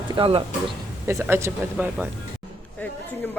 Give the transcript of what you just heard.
Artık Allah bilir. Neyse açım, hadi bay bay. Evet, bütün gün.